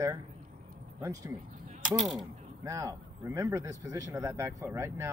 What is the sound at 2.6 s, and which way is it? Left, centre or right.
Speech, centre.